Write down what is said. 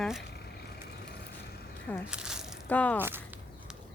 ค่ะ ก็